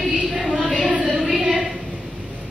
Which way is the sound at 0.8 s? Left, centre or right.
Right.